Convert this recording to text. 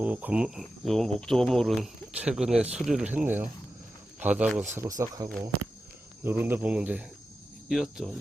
요 목조 건물은 최근에 수리를 했네요. 바닥은 새로 싹 하고, 요런 데 보면 이제 이었죠.